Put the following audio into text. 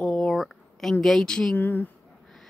Or engaging.